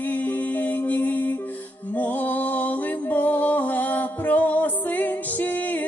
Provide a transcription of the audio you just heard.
Молим Бога, просим щиро.